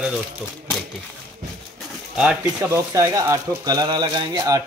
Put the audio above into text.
है दोस्तों, देखिए 8 पीस का बॉक्स आएगा, आठों कलर अलग आएंगे, 8।